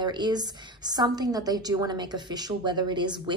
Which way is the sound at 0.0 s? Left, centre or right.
Centre.